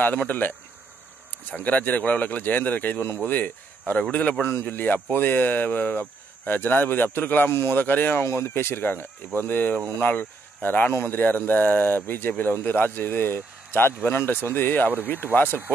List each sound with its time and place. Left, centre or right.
0.0 s speech: left
1.6 s a man's voice: left
8.2 s speech: left